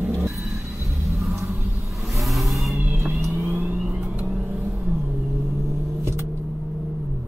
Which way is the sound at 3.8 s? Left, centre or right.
Centre.